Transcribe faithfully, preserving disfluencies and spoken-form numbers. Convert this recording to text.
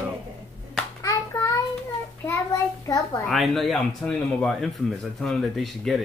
I'm calling the cowboy cowboy. I know, yeah, I'm telling them about Infamous. I tell them that they should get it.